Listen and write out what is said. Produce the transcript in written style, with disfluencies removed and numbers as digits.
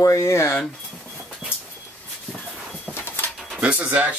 Way in. This is actually